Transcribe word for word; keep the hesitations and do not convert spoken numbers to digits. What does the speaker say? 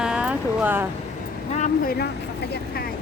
ทัวร์ งามเลยเนาะเขาก็อยากถ่าย.